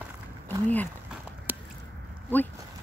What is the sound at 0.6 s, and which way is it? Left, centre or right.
Speech, centre.